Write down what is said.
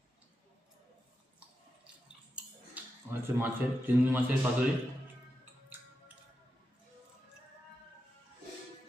হচ্ছে মাছের, চিংড়ি মাছের পাতুরি।